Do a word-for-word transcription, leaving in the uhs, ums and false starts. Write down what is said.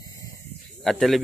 อาจจะ